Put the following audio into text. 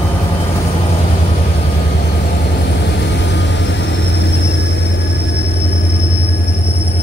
(no speech)